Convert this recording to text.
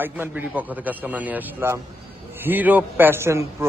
বাইকম্যান বিডির পক্ষ থেকে আজকে আমরা নিয়ে আসলাম hero passion pro.